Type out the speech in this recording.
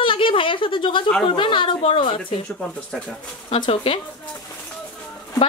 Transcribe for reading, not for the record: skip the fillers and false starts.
লাগলে ভাইয়ের সাথে যোগাযোগ করবেন, আরো বড় আছে। 350 টাকা। আচ্ছা ওকে।